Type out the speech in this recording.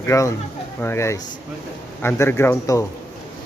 Ground, mga guys. Underground to.